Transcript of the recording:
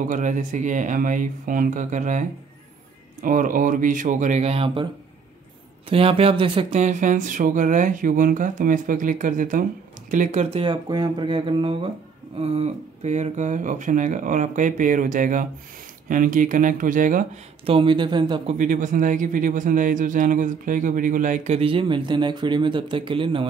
कर रहा है, जैसे कि MI phone का कर रहा है और भी शो करेगा यहाँ पर। तो यहाँ पे आप देख सकते हैं फ्रेंड्स शो कर रहा है यूबोन का। तो मैं इस पर क्लिक कर देता हूँ। क्लिक करते ही आपको यहाँ पर क्या करना होगा, पेयर का ऑप्शन आएगा और आपका ये पेयर हो जाएगा, यानी कि कनेक्ट हो जाएगा। तो उम्मीद है फ्रेंड्स आपको वीडियो पसंद आएगी। वीडियो पसंद आई तो चैनल को सब्सक्राइब कर वीडियो को लाइक कर दीजिए। मिलते हैं नेक्स्ट वीडियो में, तब तक के लिए नमस्कार।